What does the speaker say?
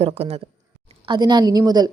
തുറക്കുന്നത്. അതിനാൽ ഇനി മുതൽ.